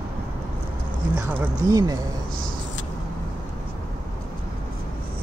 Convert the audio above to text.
In Jardines.